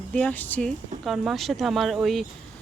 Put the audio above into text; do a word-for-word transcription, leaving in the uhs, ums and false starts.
দিয়ে আসছি, কারণ মার সাথে আমার ওই।